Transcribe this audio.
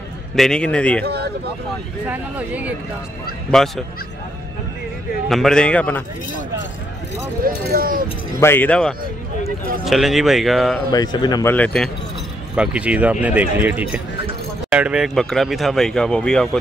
देनी कितने दी है? फाइनल हो जाएगी 1.10। बस। नंबर देंगे अपना? भाई का हुआ। चलें जी, भाई से भी नंबर लेते हैं। बाकी चीज़ आपने देख ली है, ठीक है। साइड में एक बकरा भी था भाई का, वो भी आपको।